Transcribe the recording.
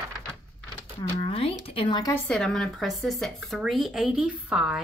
All right, and like I said, I'm gonna press this at 385.